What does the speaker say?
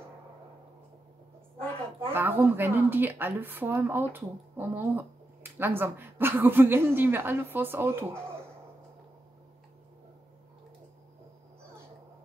Warum rennen die alle vor dem Auto? Langsam. Warum rennen die mir alle vors Auto?